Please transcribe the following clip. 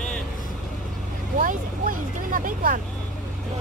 Why is it? Wait, he's doing that big one.